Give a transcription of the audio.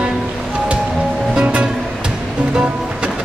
(no speech)